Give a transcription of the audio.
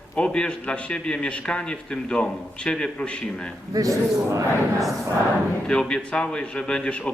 Obierz dla siebie mieszkanie w tym domu. Ciebie prosimy. Wysłuchaj nas, Panie. Ty obiecałeś, że będziesz